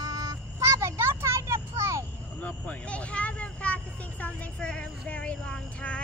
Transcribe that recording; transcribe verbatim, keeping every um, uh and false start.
Papa, no time to play. I'm not playing. I'm watching. They have been practicing something for a very long time.